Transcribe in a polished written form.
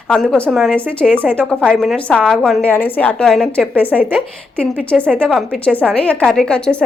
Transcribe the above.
అందుకోసం అనేసి చేసి అయితే ఒక 5 మినిట్స్ ఆగండి అనేసి అటు ఆయనకు చెప్పేసి అయితే తినిపించేసి అయితే పంపించేసాను. ఇక కర్రీకి వచ్చేసరికి.